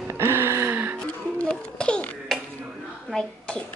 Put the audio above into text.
My cake. My cake.